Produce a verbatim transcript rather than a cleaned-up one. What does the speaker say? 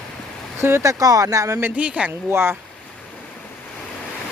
คือแต่ก่อนน่ะมันเป็นที่แข่งวัว